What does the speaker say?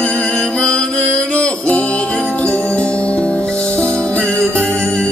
Мене на голеньку, ми.